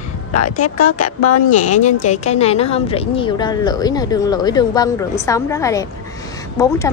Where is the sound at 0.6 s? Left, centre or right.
Left.